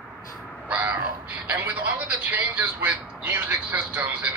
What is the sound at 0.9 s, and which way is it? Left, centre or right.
A man's voice, right.